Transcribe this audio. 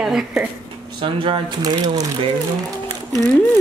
Sun-dried tomato and basil.